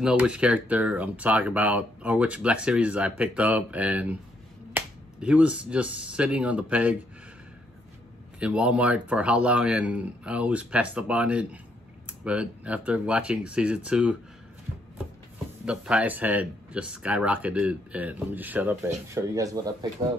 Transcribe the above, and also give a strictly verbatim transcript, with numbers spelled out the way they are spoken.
Know which character I'm talking about or which Black Series I picked up, and he was just sitting on the peg in Walmart for how long, and I always passed up on it. But after watching season two, the price had just skyrocketed. And let me just shut up and show you guys what I picked up.